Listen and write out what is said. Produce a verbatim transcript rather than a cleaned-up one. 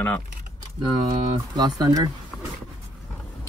Up. The Lost Thunder.